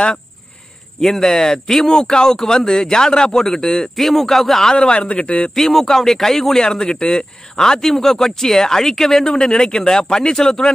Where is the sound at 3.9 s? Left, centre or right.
Centre.